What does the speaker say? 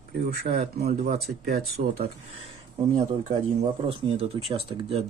Превышает 0,25 соток. У меня только один вопрос. Мне этот участок для